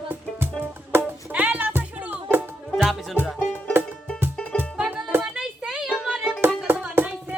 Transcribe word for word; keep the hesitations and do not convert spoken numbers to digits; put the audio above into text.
এই লাফা শুরু। যা পিছনে যা। পাগল বানাইছে আমারে, পাগল বানাইছে।